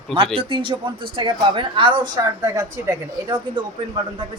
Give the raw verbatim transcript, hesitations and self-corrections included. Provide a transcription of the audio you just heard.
মাত্র তিনশো পঞ্চাশ টাকা পাবেন। আরো শার্ট দেখাচ্ছি, দেখেন এটাও কিন্তু ওপেন বাটন থাকবে।